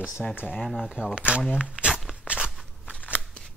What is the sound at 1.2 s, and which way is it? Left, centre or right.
Speech, centre.